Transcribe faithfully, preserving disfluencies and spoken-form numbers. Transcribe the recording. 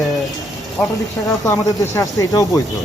Auto রিক্সাটা তো আমাদের দেশে আসছে, এটাও বৈধ।